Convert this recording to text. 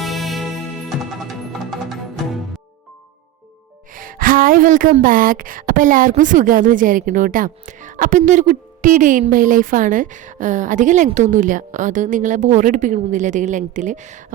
Hi, welcome back. അപ്പോൾ എല്ലാവർക്കും സുഖമാണെന്ന് വിചാരിക്കുന്നു കേട്ടോ. അപ്പോൾ ഇന്നൊരു കുട്ടി day in my ലൈഫാണ്. അധികം ലെങ്ത് ഒന്നുമില്ല, അത് നിങ്ങളെ ബോറടിപ്പിക്കണമെന്നില്ല അധികം ലെങ്ത്തിൽ.